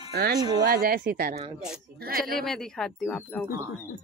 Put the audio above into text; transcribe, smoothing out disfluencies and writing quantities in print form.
आन बुआ, जय सीताराम। चलिए मैं दिखाती हूँ आप लोगों को।